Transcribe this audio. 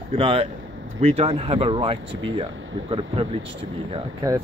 You know, we don't have a right to be here. We've got a privilege to be here. Okay.